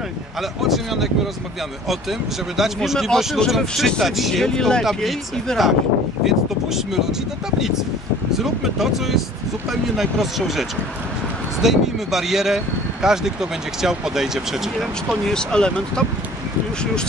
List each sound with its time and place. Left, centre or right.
0.4 s speech: centre
15.2 s speech: centre